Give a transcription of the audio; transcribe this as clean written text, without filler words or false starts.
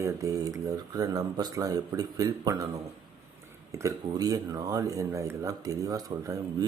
இதில் இருக்கிற நம்பர்ஸ்லாம் எப்படி ஃபில் பண்ணணும், இதற்கு உரிய நாள் என்ன, இதெல்லாம் தெளிவாக சொல்கிறேன்.